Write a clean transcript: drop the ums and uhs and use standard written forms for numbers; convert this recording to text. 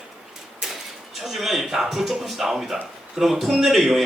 쳐주면 이렇게 앞으로 조금씩 나옵니다. 그러면 톱니를 이용해.